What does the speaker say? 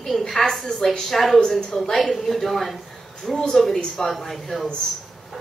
Passes like shadows until light of new dawn rules over these fog-lined hills.